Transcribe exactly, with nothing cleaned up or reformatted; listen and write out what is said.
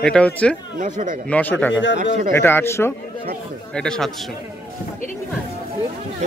এটা হচ্ছে নশো টাকা, নশো টাকা, এটা আটশো, এটা সাতশো।